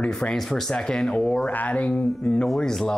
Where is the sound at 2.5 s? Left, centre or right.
Centre.